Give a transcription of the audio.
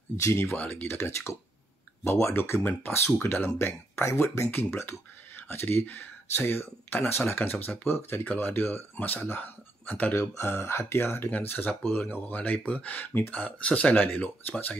Geneva lagi dah kena cukup. Bawa dokumen palsu ke dalam bank, private banking pula tu. Jadi saya tak nak salahkan siapa-siapa. Jadi kalau ada masalah antara Hathiya dengan sesiapa, dengan orang lain apa, selesailah elok. Sebab saya